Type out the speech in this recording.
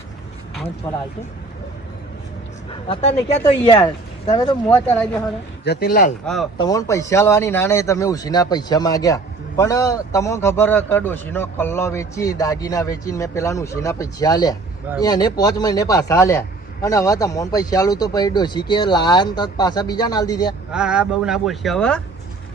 મન પર હાલતો અત્યારે નહીં ક્યાં તો યાર, તમે તો મોં ચલાવી દો ને. જતીનલાલ, હા. તમને પૈસા આલવાની ના નહીં, તમે ઉછીના પૈસા માગ્યા, પણ તમને ખબર હે કે ડોશીનો કલ્લો વેચી, દાગીના વેચીને મેં પેલા ઉછીના પૈસા આલ્યા, એને 5 મહિને પાછા આલ્યા. અને હવે તમને પૈસા આલું તો પછી ડોશી કે લાયા ને તો પાછા બીજા ના દીધા. હા, બહુ ના બોલશે હવે.